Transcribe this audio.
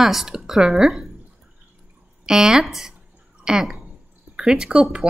Must occur at a critical